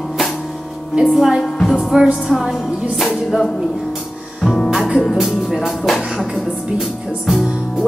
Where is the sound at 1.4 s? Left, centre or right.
Centre.